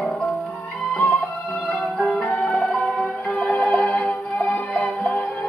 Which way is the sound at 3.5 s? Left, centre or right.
Centre.